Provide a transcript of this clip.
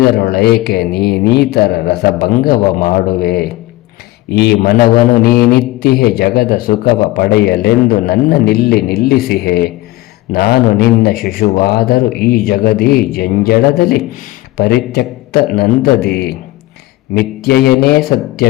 ಇದರೊಳೇಕೆ ನೀನೀತರ ರಸಭಂಗವ ಮಾಡುವೆ? ಈ ಮನವನು ನೀನಿತ್ತಿಹೆ ಜಗದ ಸುಖವ ಪಡೆಯಲೆಂದು ನನ್ನ ನಿಲ್ಲಿ ನಿಲ್ಲಿಸಿಹೆ. ನಾನು ನಿನ್ನ ಶಿಶುವಾದರೂ ಈ ಜಗದೀ ಜಂಜಡದಲ್ಲಿ ಪರಿತ್ಯಕ್ತನಂದದಿ. ಮಿಥ್ಯೆಯನೇ ಸತ್ಯ.